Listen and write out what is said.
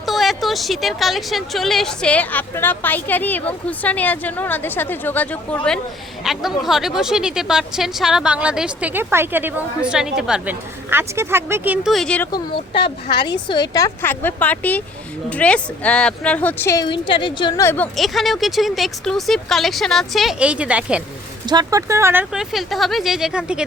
তো এত শীতের কালেকশন চলে এসছে, আপনারা পাইকারি এবং খুচরা নেওয়ার জন্য ওনাদের সাথে যোগাযোগ করবেন। একদম ঘরে বসে নিতে পারছেন, সারা বাংলাদেশ থেকে পাইকারি এবং খুচরা নিতে পারবেন। আজকে থাকবে কিন্তু এই যেরকম মোটা ভারী সোয়েটার থাকবে, পার্টি ড্রেস আপনার হচ্ছে উইন্টারের জন্য, এবং এখানেও কিছু কিন্তু এক্সক্লুসিভ কালেকশন আছে। এই যে দেখেন, ঝটপট করে অর্ডার করে ফেলতে হবে যে যেখান থেকে।